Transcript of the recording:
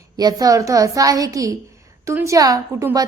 याचा अर्थ असा आहे की तुमच्या कुटुंबात.